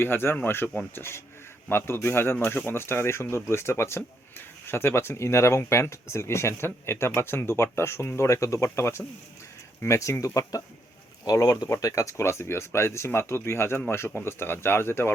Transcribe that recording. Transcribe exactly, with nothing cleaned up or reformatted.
দুই হাজার নয়শো পঞ্চাশ, মাত্র দুই হাজার নয়শো পঞ্চাশ টাকা দিয়ে সুন্দর ড্রেসটা পাচ্ছেন। সাথে পাচ্ছেন ইনার এবং প্যান্ট সিল্কি শ্যান্টেন। এটা পাচ্ছেন দুপাট্টা, সুন্দর একটা দুপাট্টা পাচ্ছেন, matching dupatta, all over দুপাট্টায় কাজ করা আছে ভিউয়ার্স। প্রাইস দিচ্ছি মাত্র দুই হাজার নয়শো পঞ্চাশ টাকা। যার যেটা।